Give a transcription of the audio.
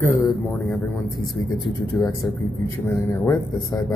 Good morning, everyone. T-Squeak at 222 XRP Future Millionaire with the side by.